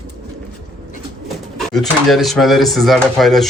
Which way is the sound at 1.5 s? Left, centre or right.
Centre.